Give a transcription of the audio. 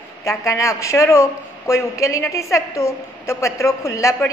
કાકાના અક્ષરો કોઈ ઉકેલી નથી શકતું તો પત્રો ખુલ્લા પડી.